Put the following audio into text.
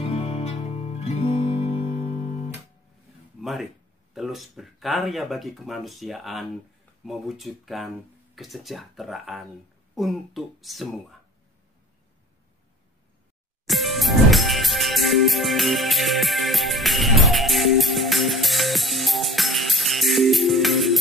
Mari terus berkarya bagi kemanusiaan, mewujudkan kesejahteraan untuk semua.